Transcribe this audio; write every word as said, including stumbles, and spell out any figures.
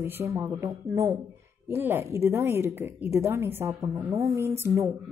விஷயமாகட்டும், no, இல்லை இதுதான் இருக்குது, இதுதான் நீ சாப்பிட்ணும், no means no.